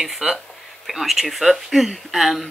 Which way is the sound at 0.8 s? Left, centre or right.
Centre.